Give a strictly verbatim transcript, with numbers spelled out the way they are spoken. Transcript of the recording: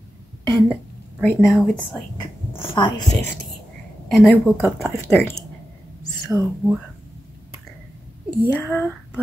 And right now it's like five fifty and I woke up five thirty. So yeah, but.